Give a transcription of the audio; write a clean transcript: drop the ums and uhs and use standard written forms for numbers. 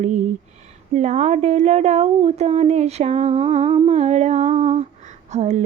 લાડ લડાવું તને શામળા. હલ.